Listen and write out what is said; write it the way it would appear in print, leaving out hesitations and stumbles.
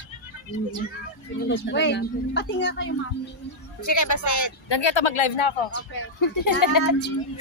Wait, pati nga kayo, ma'am. Sige, basit. Dan kaya mag-live na ako. Okay.